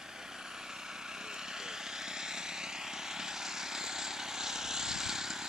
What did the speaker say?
(no speech)